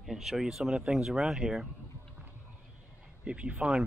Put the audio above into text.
And show you some of the things around here. If you find